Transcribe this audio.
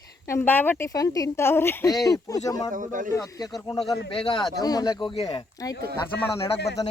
ನಮ್ಮ ಬಾಬಾ ಟಿಫನ್ ತಿಂತಾವ್ರೆ. ಏ, ಪೂಜೆ ಮಾಡ್ಬಿಟ್ಟು ಅದಕ್ಕೆ ಕರ್ಕೊಂಡು ಹೋಗಲ್ಲ, ಬೇಗ ದೇವಮೂಲ್ಯಕ್ಕೆ ಹೋಗಿ. ಆಯ್ತು. ನರಸಿಂಹಣ್ಣ ನೆಡಕ್ ಬರ್ತಾನೆ.